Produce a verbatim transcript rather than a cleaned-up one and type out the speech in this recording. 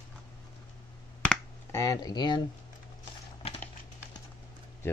And again,